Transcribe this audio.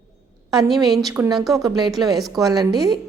అన్నీ వేయించుకున్నాక ఒక ప్లేట్లో వేసుకోవాలండి.